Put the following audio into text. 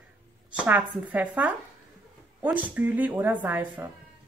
schwarzen Pfeffer und Spüli oder Seife.